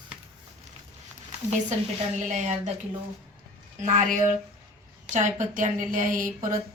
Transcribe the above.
बेसन पीठ आणलेलं आहे अर्धा किलो, नारळ, चायपत्ती आणलेली आहे. परत.